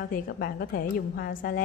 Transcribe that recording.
Thì các bạn có thể dùng hoa sa.